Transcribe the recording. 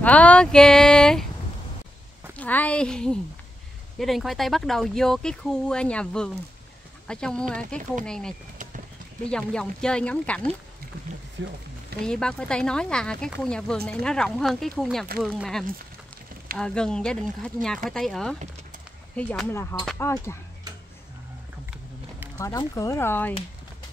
Ok. Đây. Gia đình Khoai Tây bắt đầu vô cái khu nhà vườn. Ở trong cái khu này này, đi vòng vòng chơi ngắm cảnh. Thì ba Khoai Tây nói là cái khu nhà vườn này nó rộng hơn cái khu nhà vườn mà gần gia đình nhà Khoai Tây ở. Hy vọng là họ đóng cửa rồi.